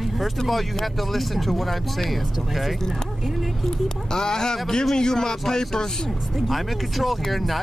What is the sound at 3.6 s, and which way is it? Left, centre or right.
Speech, centre.